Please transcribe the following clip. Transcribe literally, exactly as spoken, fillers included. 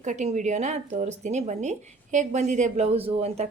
Cutting ವಿಡಿಯೋನ ತೋರಿಸ್ತೀನಿ ಬನ್ನಿ, ಹೇಗೆ ಬಂದಿದೆ ಬ್ಲೌಸು ಅಂತ.